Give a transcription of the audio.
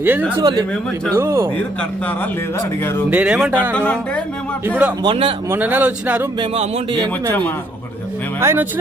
Agency వాళ్ళు ఇప్పుడు మీరు కడతారా లేదా అడిగారు. నేనేమంటాను, అంటే మేము ఇప్పుడు మొన్న నెల వచ్చినారు, మేము అమౌంట్ మేము ఇవ్వండి, వచ్చామా? ఒకటి మేము ఆయన వచ్చిన.